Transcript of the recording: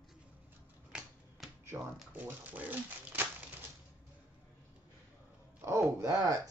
John LeClair. Oh, that.